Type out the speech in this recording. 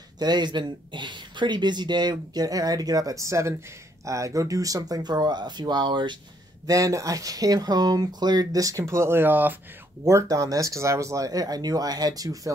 Today has been a pretty busy day. I had to get up at 7, go do something for a few hours. Then I came home, cleared this completely off, worked on this because I was like, I knew I had to film.